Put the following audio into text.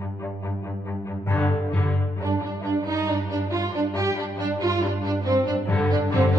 (no speech)